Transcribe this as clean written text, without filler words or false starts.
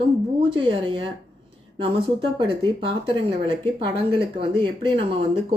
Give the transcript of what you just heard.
பூஜை அறையை நம்ம சுத்தப்படுத்தி பாத்திரங்களை விளக்கி படங்களுக்கு வந்து எப்படி நம்ம வந்து